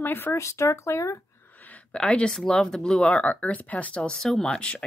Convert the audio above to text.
My first dark layer. But I just love the Blue Earth pastels so much.